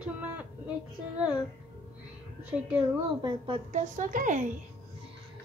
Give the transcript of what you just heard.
To mix it up, which I did a little bit, but that's okay.